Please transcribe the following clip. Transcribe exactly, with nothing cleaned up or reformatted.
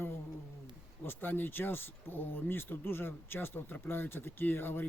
В останній час по місту дуже часто трапляються такі аварійні.